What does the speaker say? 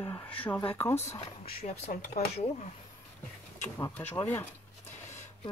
Je suis en vacances, donc je suis absente 3 jours. Bon, après je reviens.